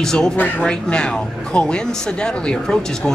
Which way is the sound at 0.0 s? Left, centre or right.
Centre.